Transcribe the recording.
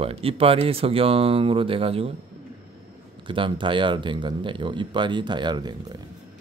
이빨이 석영으로 돼가지고 그 다음에 다이아로 된 건데 요 이빨이 다이아로 된 거예요.